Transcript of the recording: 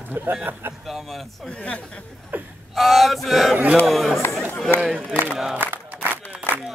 Damals. Atemlos durch die Nacht.